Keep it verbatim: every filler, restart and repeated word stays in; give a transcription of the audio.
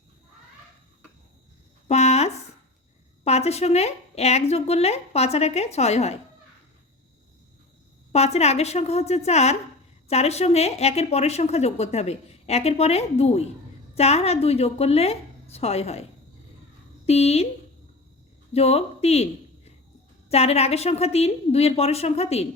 পাঁচ, পাঁচের সঙ্গে এক যোগ করলে পাঁচ আর একে ছয় হয়। পাঁচের আগের সংখ্যা হচ্ছে চার, চারের সঙ্গে একের পরের সংখ্যা যোগ করতে হবে, একের পরে দুই, চার আর দুই যোগ করলে ছয় হয়। তিন যোগ তিন, চারের আগের সংখ্যা তিন, দুইয়ের পরের সংখ্যা তিন।